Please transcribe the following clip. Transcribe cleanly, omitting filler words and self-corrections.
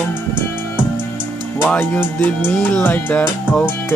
Why you did me like that? Okay.